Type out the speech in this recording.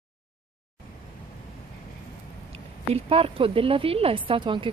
Il parco della villa è stato anche